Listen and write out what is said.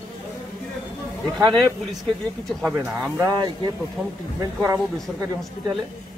এখানে পুলিশকে দিয়ে কিছু হবে না। আমরা একে প্রথম ট্রিটমেন্ট করাবো বেসরকারি হসপিটালে।